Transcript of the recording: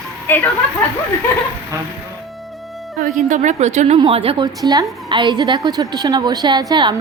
এটা কোনো ফাগুন। তবে কিন্তু আমরা প্রচণ্ড মজা করছিলাম। আর এই যে দেখো ছোট্ট সোনা বসে আছে, আর আমরা।